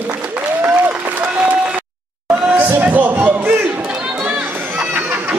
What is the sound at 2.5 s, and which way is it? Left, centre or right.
Music, right.